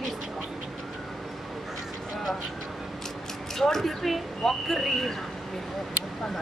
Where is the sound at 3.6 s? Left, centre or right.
Centre.